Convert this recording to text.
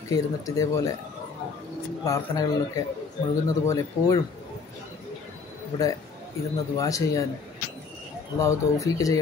ഒക്കെ ഇരുന്നിട്ട് ഇതേപോലെ പ്രാർത്ഥനകളിലൊക്കെ മുഴുകുന്നത് പോലെ എപ്പോഴും ഇവിടെ ഇരുന്ന് ദുആ ചെയ്യാൻ അള്ളാഹു തൗഫീഖ് ചെയ്യട്ടെ.